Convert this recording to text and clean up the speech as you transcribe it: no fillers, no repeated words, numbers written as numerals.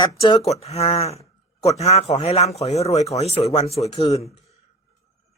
Capture กด5กด5ขอให้ร่ำขอให้รวยขอให้สวยวันสวยคืน